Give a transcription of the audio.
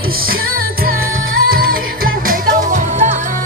再回到往上。